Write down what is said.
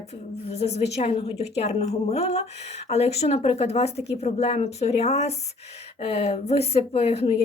За звичайного дьогтярного мила. Але якщо, наприклад, у вас такі проблеми, псоріаз, висипи,